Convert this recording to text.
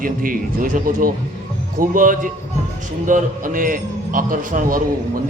માધ્યમથી જોઈ શકો છો. ખૂબ જ સુંદર અને આકર્ષણવાળું મંદિર.